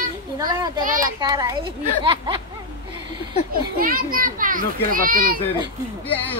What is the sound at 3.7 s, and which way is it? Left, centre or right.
A child's voice, right.